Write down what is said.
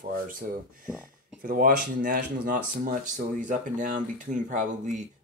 So for the Washington Nationals, not so much. So he's up and down between probably